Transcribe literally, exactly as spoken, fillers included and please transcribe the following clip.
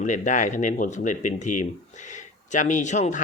เร็จได้ถ้าเน้นผลสำเร็จเป็นทีม จะมีช่องทาง